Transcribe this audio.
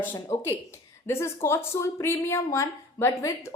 Okay, this is Cotsoul premium one, but with